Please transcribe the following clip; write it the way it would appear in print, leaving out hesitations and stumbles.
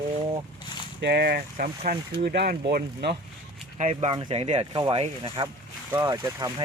แต่สำคัญคือด้านบนเนาะ ให้บังแสงแดดเข้าไว้นะครับ ก็จะทำให้